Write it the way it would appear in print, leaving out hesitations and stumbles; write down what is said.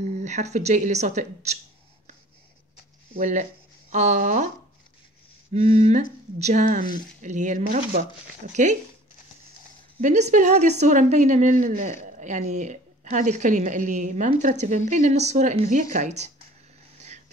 الحرف ال J اللي صوته ج، ولا A M jam اللي هي المربى. Okay، بالنسبة لهذه الصورة مبينة من يعني هذه الكلمة اللي ما مترتبة، مبينة من الصورة إنه هي kite.